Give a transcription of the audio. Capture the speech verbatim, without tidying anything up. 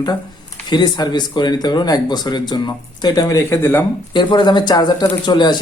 Free service করে নিতে পারবেন এক বছরের জন্য। তো এটা আমি রেখে দিলাম। এরপরে আমি চার্জারটাতে চলে আসি।